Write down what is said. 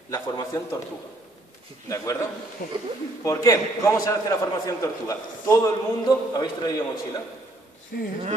La formación tortuga. ¿De acuerdo? ¿Por qué? ¿Cómo se hace la formación tortuga? Todo el mundo, ¿habéis traído mochila? Sí.